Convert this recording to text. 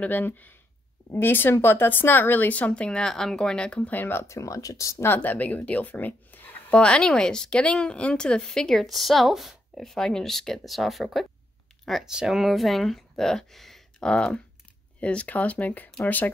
Have been decent, but that's not really something that I'm going to complain about too much. It's not that big of a deal for me. But anyways, getting into the figure itself, if I can just get this off real quick. Alright, so moving the his cosmic motorcycle.